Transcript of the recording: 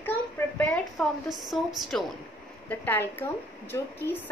Prepared from the soapstone, the talcum जो कि